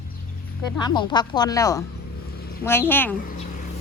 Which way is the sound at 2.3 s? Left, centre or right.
Left.